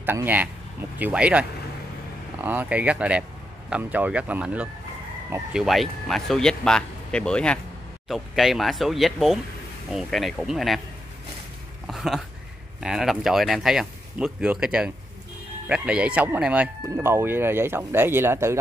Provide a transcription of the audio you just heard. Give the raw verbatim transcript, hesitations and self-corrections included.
Tận nhà một triệu bảy thôi. Đó, cây rất là đẹp, đâm chồi rất là mạnh luôn. Một triệu bảy, mã số Z ba, cây bưởi ha. Tục cây mã số Z bốn. Ồ, cây này khủng anh em. Nè, nó đâm chồi anh em thấy không? Mướt gượt hết trơn. Rất là dễ sống anh em ơi, bứng cái bầu vậy là dễ sống, để vậy là tự.